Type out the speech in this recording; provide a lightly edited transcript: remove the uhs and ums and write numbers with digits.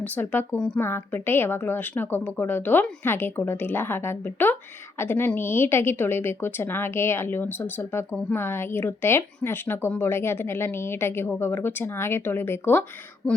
ಸ್ವಲ್ಪ ಕುಂಕುಮ ಹಾಕ್ಬಿಟ್ಟೆ. ಯಾವಾಗಲೂ ಅರಿಶಿನ ಕೊಂಬು ಕೊಡೋದು, ಹಾಗೆ ಕೊಡೋದಿಲ್ಲ. ಹಾಗಾಗಿಬಿಟ್ಟು ಅದನ್ನು ನೀಟಾಗಿ ತೊಳಿಬೇಕು ಚೆನ್ನಾಗೆ. ಅಲ್ಲಿ ಒಂದು ಸ್ವಲ್ಪ ಸ್ವಲ್ಪ ಕುಂಕುಮ ಇರುತ್ತೆ ಅರಿಶಿನ ಕೊಂಬೊಳಗೆ, ಅದನ್ನೆಲ್ಲ ನೀಟಾಗಿ ಹೋಗೋವರೆಗೂ ಚೆನ್ನಾಗೆ ತೊಳಿಬೇಕು.